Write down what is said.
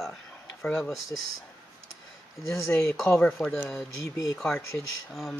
I forgot what's this. This is a cover for the GBA cartridge.